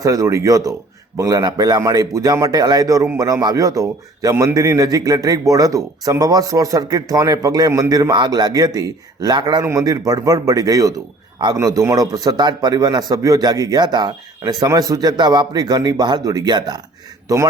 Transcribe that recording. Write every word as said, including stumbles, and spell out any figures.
સ્થળે દોડી ગયો હતો. બંગલાના પહેલા માળે પૂજા માટે અલાયદો રૂમ બનાવવામાં આવ્યો હતો, જ્યાં મંદિરની નજીક ઇલેક્ટ્રિક બોર્ડ હતું. સંભવત શોર્ટ સર્કિટ થવાને પગલે મંદિરમાં આગ લાગી હતી. લાકડાનું મંદિર ભડભડ બળી ગયું હતું. આગનો ધુમાડો પ્રસરતા જ પરિવારના સભ્યો જાગી ગયા હતા અને સમય સૂચકતા વાપરી ઘરની બહાર દોડી ગયા હતા. ધુમાડા.